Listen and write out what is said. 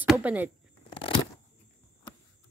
Open it.